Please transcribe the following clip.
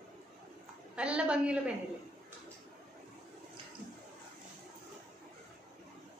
നല്ല ഭംഗിയുള്ള പേനല്ലേ?